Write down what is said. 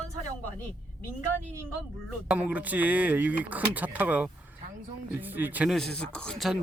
사령관이 민간인인 건 물론 하면 그렇지. 이게 큰 차 타고 이 제네시스 큰 차.